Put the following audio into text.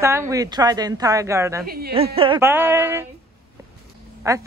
Time we try the entire garden. Yeah. Bye. I